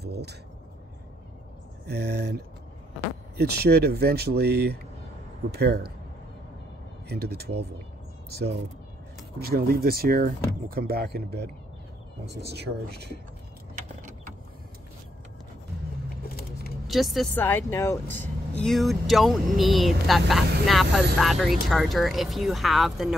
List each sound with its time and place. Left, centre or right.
0.0 s a sound: right
1.9 s speech: right
7.1 s speech: right
9.4 s speech: right
16.8 s speech: centre